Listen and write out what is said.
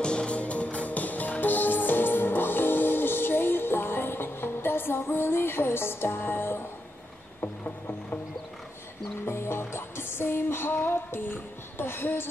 She sees him walking in a straight line. That's not really her style. They all got the same heartbeat, but hers.